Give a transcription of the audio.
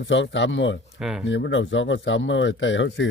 23 หมด นี่มันเอา 2 กับ 3 มาไว้ใต้ เขาซื้อ